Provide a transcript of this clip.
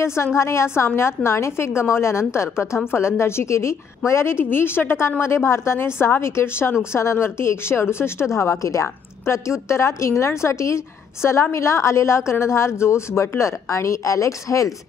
संघाने या सामन्यात नाणेफेक गमावल्यानंतर प्रथम फलंदाजी केली. मर्यादित 20 षटकांमध्ये भारताने 6 विकेट्सच्या नुकसानावरती 168 धावा केल्या. प्रत्युत्तरात इंग्लंडसाठी सलामीला आलेला कर्णधार जोस बटलर आणि ॲलेक्स हेल्स.